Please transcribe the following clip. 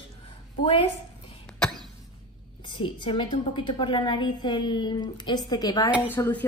Pues sí, se mete un poquito por la nariz este que va en solución.